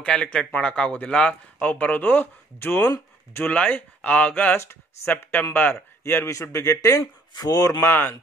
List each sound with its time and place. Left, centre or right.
0.0 s speech: centre
1.7 s speech: left
3.5 s speech: left
4.6 s speech: left
6.0 s speech: left
7.3 s speech: left
7.8 s speech: left